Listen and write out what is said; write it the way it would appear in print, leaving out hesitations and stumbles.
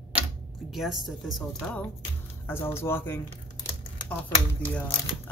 Guest at this hotel as I was walking off of the